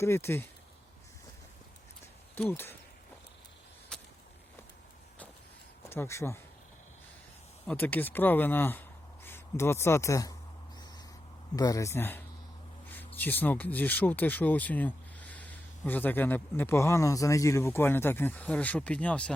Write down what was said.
Критий. Тут. Так що отакі справи на 20 березня. Чеснок зійшов той, що осінню. Вже таке непогано. За неділю буквально так він хорошо піднявся.